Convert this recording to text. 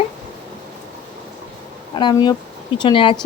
আর আমিও পিছনে আছি।